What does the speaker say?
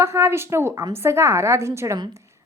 మహావిష్ణువు అంశగా ఆరాధించడం.